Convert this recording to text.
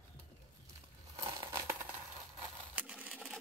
(no speech)